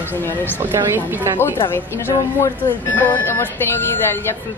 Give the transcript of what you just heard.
Señores, Otra vez picante. Otra vez. Y nos hemos muerto del picor. Hemos tenido que ir al jackfruit.